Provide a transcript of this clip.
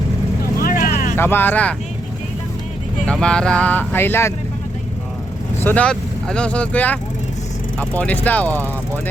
Kamara. Kamara. Camara Island. Oh. Sunod, ano sunod, kuya? Capones daw. Oh, Capones.